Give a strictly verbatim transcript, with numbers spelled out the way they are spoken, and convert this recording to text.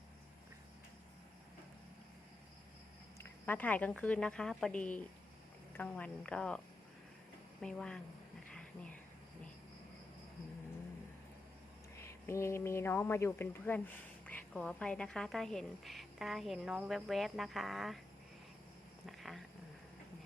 มาถ่ายกลางคืนนะคะพอดี กลางวันก็ ไม่ว่างนะคะเนี่ยนี่ มีมีน้องมาอยู่เป็นเพื่อน ขออภัยนะคะถ้าเห็นถ้าเห็นน้องแวบๆนะคะ นะคะ